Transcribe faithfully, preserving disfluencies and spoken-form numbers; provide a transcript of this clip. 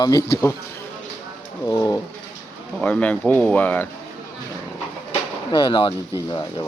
มีจบ โอ้ หอยแมงภู่ว่ากัน แน่นอนจริงๆเลย